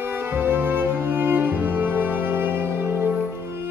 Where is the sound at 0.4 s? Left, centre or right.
Right.